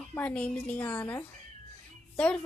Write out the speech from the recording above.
My name is Niana. Third of